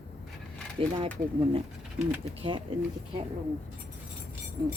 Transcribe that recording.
เสียดายปลูกหมดเนี่ยจะแคะอันนี้จะแคะลง